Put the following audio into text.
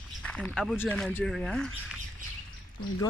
In Abuja, Nigeria. We're going.